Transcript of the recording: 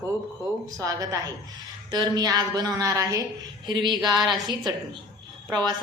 खूप खूप स्वागत आहे. तर मी आज बनवणार आहे हिरवीगार अशी चटणी. प्रवासात.